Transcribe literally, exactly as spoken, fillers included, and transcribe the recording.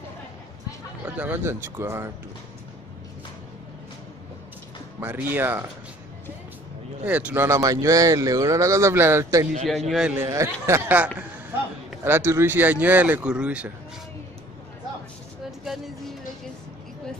Ngoja ngoja nichukue watu. Maria. Eh, tunaona manywele. Unaona kwanza vile anatutanishia nywele. Anaturushia nywele kurusha. Ikuwe.